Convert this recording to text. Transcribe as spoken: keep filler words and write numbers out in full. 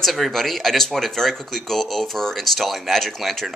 What's up, everybody? I just want to very quickly go over installing Magic Lantern.